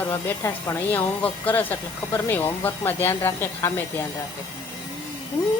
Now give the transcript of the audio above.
કરવા બેઠા છે, પણ અહીંયા હોમવર્ક કરે છે એટલે ખબર નહીં હોમવર્કમાં ધ્યાન રાખે, ખામે ધ્યાન રાખે.